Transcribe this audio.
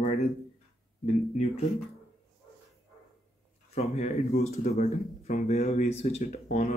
Provided the neutral. From here it goes to the button, from where we switch it on.